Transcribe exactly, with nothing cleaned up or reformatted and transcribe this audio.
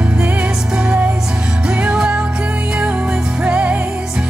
This place, we welcome you with praise.